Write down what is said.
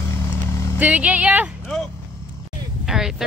Did it get ya? Nope. All right,